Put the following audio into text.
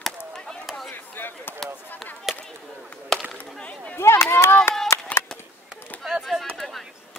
Yeah, Mel.